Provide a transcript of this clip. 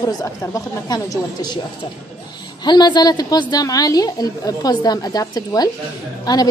ببرز أكثر، باخذ مكانه جوا ال tissue أكثر. هل ما زالت ال post dam عالية؟ ال post dam adapted well. أنا.